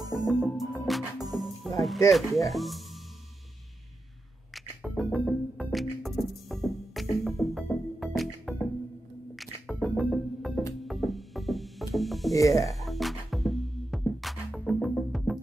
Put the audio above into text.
Like that, yeah. Yeah.